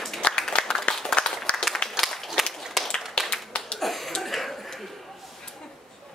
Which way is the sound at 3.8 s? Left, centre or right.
Centre.